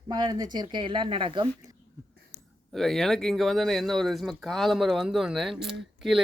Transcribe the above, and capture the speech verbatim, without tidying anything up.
மகரந்த சேர்க்கை எல்லாம் நடக்கும். எனக்கு இங்கே வந்தோடனே என்ன ஒரு விஷயமா, காலம்பரை வந்தோடனே கீழே.